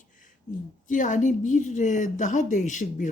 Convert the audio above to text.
Yani bir daha değişik bir